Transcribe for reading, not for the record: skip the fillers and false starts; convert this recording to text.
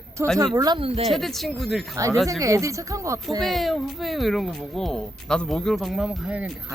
저 잘 몰랐는데. 체대 친구들이 다 아니, 내 생각에 와가지고 애들이 착한 것 같아. 후배예요, 후배예요 이런 거 보고 나도 목요일 방문 한번 가야겠네.